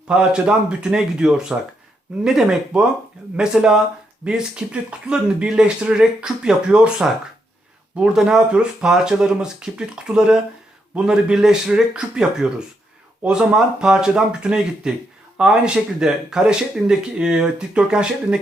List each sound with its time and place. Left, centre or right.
0.1 s speech: centre